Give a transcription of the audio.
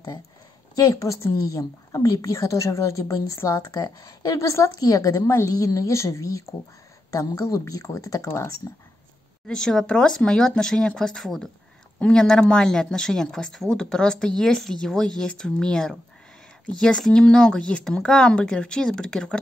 Я их просто не ем. Облепиха тоже вроде бы не сладкая. Я люблю сладкие ягоды, малину, ежевику, там голубику. Вот это классно. Следующий вопрос. Мое отношение к фастфуду. У меня нормальное отношение к фастфуду, просто если его есть в меру. Если немного есть там гамбургеров, чизбургеров,